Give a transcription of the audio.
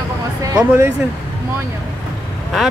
Como sea. ¿Cómo le dicen? Moño. Ah,